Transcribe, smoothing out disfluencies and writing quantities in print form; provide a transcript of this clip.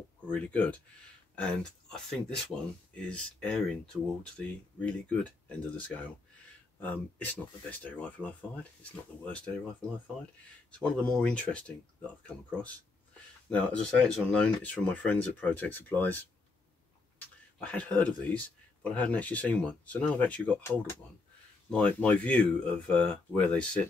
Were really good. And I think this one is airing towards the really good end of the scale. It's not the best air rifle I've fired. It's not the worst air rifle I've fired. It's one of the more interesting that I've come across. Now, as I say, it's on loan. It's from my friends at Protech Supplies. I had heard of these, but I hadn't actually seen one. So now I've actually got hold of one. My view of where they sit